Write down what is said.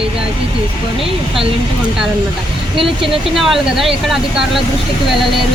దాకి తీసుకొని సైలెంట్గా ఉంటారనమాట. వీళ్ళు చిన్న చిన్న వాళ్ళు కదా, ఎక్కడ అధికారుల దృష్టికి వెళ్ళలేరు.